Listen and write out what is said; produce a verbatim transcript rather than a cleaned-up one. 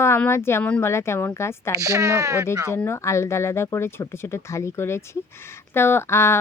আমার যেমন বলা তেমন কাজ, তার জন্য ওদের জন্য আলাদা আলাদা করে ছোটো ছোটো থালি করেছি। তো।